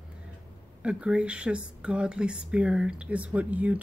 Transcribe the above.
A gracious, godly spirit is what you